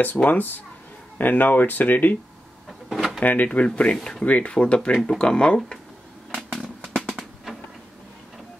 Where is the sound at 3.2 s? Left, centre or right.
Left; by 5.8 s centre.